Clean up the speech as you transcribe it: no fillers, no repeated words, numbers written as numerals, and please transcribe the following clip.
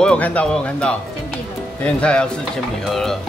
我有看到，我有看到。铅笔盒。点菜要试铅笔盒了。